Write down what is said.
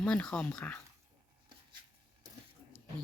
มันคอมค่ะ